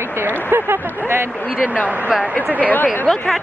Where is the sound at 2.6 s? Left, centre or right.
Left.